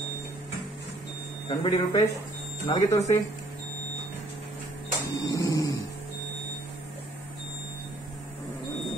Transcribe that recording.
ಕಣ್ಬಿಡಿ ರೂಪೇಶ್, ನನಗೆ ತೋರಿಸಿ.